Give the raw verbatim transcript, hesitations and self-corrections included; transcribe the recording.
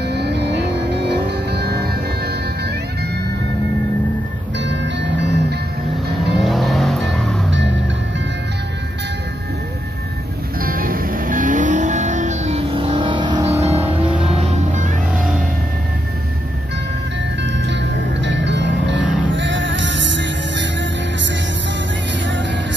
(no speech)